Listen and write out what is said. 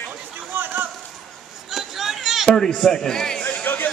30 seconds.